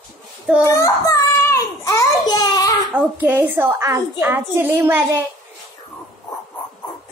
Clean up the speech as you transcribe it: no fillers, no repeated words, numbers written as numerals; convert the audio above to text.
तो 2 points. Oh yeah. Okay, so actually मैंने।